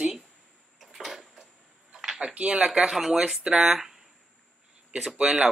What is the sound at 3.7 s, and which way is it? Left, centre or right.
Speech, centre.